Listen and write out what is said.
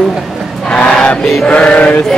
Happy birthday.